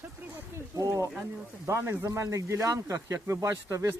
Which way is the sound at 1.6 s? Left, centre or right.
Right.